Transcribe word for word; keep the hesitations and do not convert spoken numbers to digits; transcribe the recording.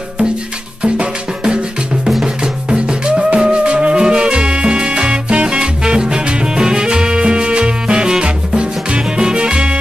(no speech)